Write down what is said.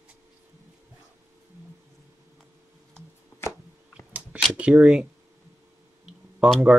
Shaqiri, Baumgartner.